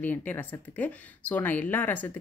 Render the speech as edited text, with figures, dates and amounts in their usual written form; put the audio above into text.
ரசத்துக்கு. ஸோ நான் எல்லா ரசத்துக்கு.